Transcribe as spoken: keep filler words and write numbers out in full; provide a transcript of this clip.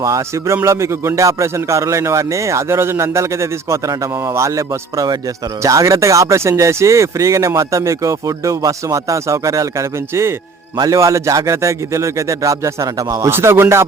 ఆ శిబిరంలో మీకు గుండె ఆపరేషన్ కు అర్హులైన వారిని అదే రోజు నంద్యాలకైతే తీసుకుపోతారంట మామ. వాళ్ళే బస్సు ప్రొవైడ్ చేస్తారు. జాగ్రత్తగా ఆపరేషన్ చేసి ఫ్రీగానే మొత్తం మీకు ఫుడ్, బస్సు మొత్తం సౌకర్యాలు కల్పించి మళ్ళీ వాళ్ళు జాగ్రత్తగా గిద్దలూరుకి అయితే డ్రాప్ చేస్తారంట మామ. ఉచిత గుండె.